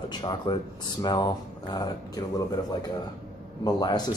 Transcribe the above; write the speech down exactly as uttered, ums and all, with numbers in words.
A chocolate smell, uh, get a little bit of like a molasses.